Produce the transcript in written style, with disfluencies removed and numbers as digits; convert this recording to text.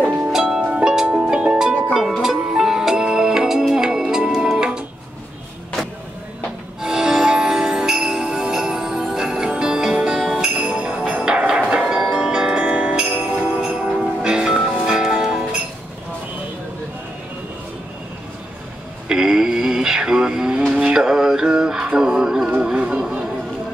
এই সুন্দর ফুল।